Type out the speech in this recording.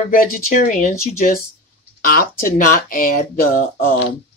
Vegetarians, you just opt to not add the